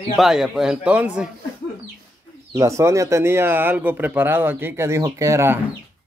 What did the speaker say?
Vaya, pues entonces, la Sonia tenía algo preparado aquí que dijo que era.